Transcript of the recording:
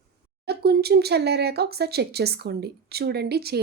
కొంచెం చల్లారాక ఒకసారి చెక్ చేసుకోండి. చూడండి.